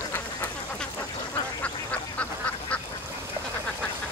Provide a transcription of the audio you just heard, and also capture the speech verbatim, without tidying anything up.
(no speech)